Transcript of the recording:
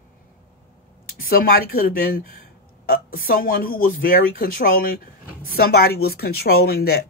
Somebody could have been someone who was very controlling. Somebody was controlling that.